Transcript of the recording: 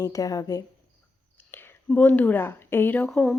নিতে হবে। বন্ধুরা, এই রকম।